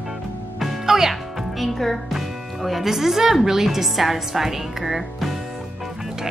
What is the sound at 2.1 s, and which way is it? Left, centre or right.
Music, centre.